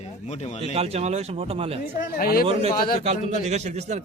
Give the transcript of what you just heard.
मोठे माल ते कालच्या मालापेक्षा मोठा माल आहे. आणि वरून याच्यात ते काल तुम्हाला जे घसेल दिसलं ना.